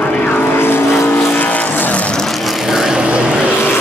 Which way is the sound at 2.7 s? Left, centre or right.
Centre.